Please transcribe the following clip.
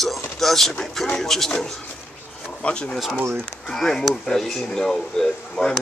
So that should be pretty interesting. Watching this movie, it's a great movie. You should know that Mark.